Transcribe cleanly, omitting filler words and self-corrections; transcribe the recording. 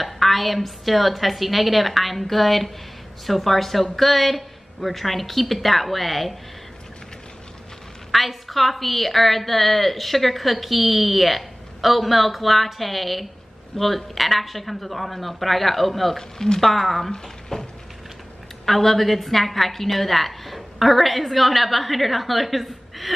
I am still testing negative. I'm good. So far, so good. We're trying to keep it that way. Iced coffee or the sugar cookie oat milk latte. Well, it actually comes with almond milk, but I got oat milk. Bomb. I love a good snack pack, you know that. Our rent is going up $100.